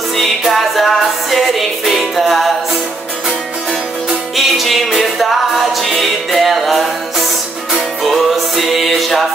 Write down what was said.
Músicas a serem feitas e de metade delas você já.